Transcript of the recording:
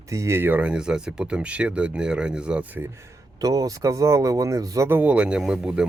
Тієї організації, потім ще до однієї організації, то сказали вони: з задоволенням ми будемо.